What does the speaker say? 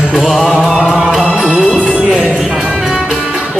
光无限。